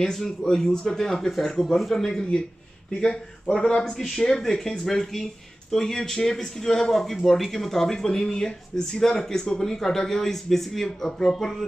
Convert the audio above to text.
Use करते हैं आपके फैट को बर्न करने के लिए, ठीक है। और अगर आप इसकी शेप देखें इस बेल्ट की, तो ये शेप इसकी जो है वो आपकी बॉडी के मुताबिक बनी हुई है, सीधा रख के इसको नहीं काटा गया। इस बेसिकली प्रॉपर।